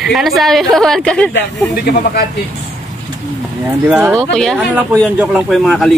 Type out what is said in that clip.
Ano sabi mo, Marco? Hindi ka pa makachicks. Ayan, di ba? Oo, kuya. Ano lang po yun, joke lang po yung mga.